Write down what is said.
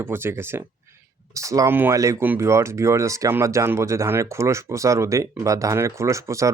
পচে গেছে। আসসালামু আলাইকুম ভিউয়ার্স, আজকে আমরা জানবো যে ধানের খোলস পচা রোধে বা ধানের খোলস পচা।